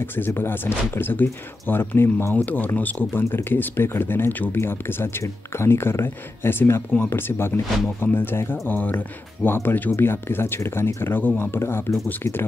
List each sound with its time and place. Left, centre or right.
0.0 s speech: left